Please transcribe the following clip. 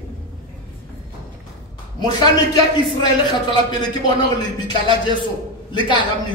Mohlane ke ya Israele kgetlo la pele ke bona hore lebitla la Jesu le ka Hara.